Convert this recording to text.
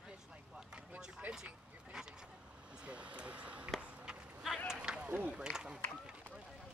Pitch like what? But you're pitching. You're pitching. He's got breaks on this. Ooh. Breaks on.